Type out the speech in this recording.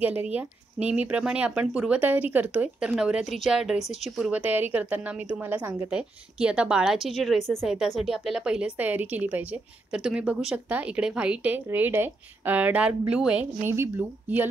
गॅलरिया. नेहमीप्रमाणे आपण पूर्वतयारी करतोय, तर नवरात्रीच्या ड्रेसेसची पूर्वतयारी करताना मी तुम्हाला सांगत आहे की आता बाळाचे जे ड्रेसेस आहेत त्यासाठी आपल्याला पहिलेच तयारी केली पाहिजे. तर तुम्ही बघू शकता इकडे व्हाईट आहे, रेड आहे, डार्क ब्लू आहे, navy blue, yellow.